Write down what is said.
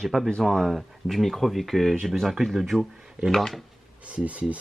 J'ai pas besoin du micro vu que j'ai besoin que de l'audio. Et là, c'est